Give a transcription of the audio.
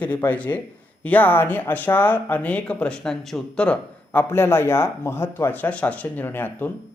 केली पाहिजे? या आणि अशा अनेक प्रश्नांची उत्तरं आपल्याला या महत्त्वाच्या शासन निर्णयातून.